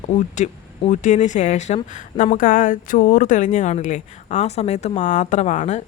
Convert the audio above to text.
ഊറ്റിയതിന് ശേഷം നമുക്ക് ആ ചോറ് തെളിഞ്ഞ് കാണില്ലേ, ആ സമയത്ത് മാത്രമാണ്.